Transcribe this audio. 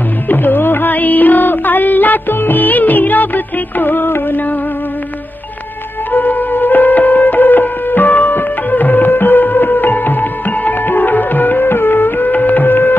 দোহাইও আল্লাহ তুমি নীরব থেকো না।